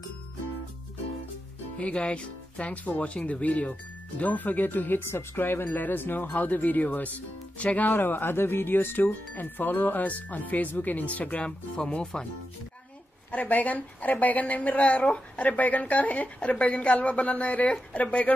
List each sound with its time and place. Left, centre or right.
1.8 s speech: left
11.7 s speech: centre
13.3 s speech: left